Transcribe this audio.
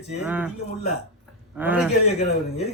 நீங்க முடியல. உடனே கேள்வி கேட்கிறாரு. எதுக்கு?